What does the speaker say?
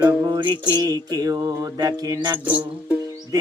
প্রভুরকে কেউ দেখে না গো।